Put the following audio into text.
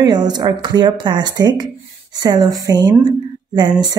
Materials are clear plastic, cellophane, lenses.